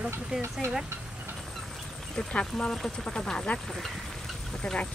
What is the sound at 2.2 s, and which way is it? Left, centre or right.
Speech, centre.